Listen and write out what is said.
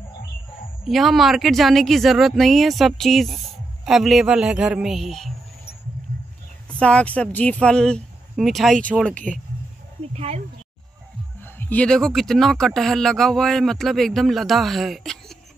यहाँ मार्केट जाने की ज़रूरत नहीं है, सब चीज़ अवेलेबल है घर में ही, साग सब्जी फल मिठाई छोड़ के। मिठाई। ये देखो कितना कटहल लगा हुआ है, मतलब एकदम लदा है।